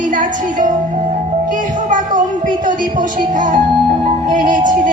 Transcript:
ছিল, কেহ বা কম্পিত দীপশিখা এনেছিলে।